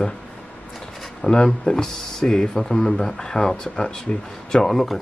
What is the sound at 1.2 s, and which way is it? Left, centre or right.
Speech, centre.